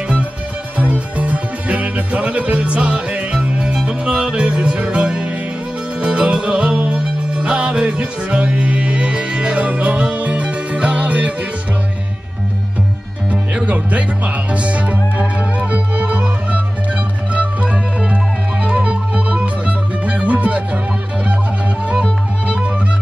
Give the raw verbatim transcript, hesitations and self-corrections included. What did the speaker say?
You couldn't have come in a bit of time, but not if you try. Oh no, not if you try. Oh no, not if you try. Here we go, David Miles. Looks like fucking Woody Woodpecker.